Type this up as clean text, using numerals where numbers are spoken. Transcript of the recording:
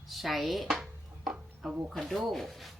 ใช้ อะโวคาโด